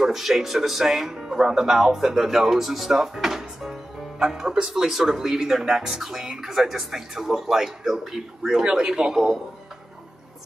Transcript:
Sort of shapes are the same around the mouth and the nose and stuff. I'm purposefully sort of leaving their necks clean because I just think to look like the real people.